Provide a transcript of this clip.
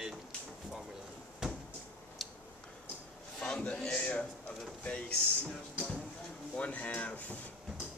Formula. Find the area of the base 1/2.